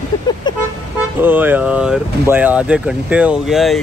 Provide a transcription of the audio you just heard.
ओ यार भाई आधे घंटे हो गया।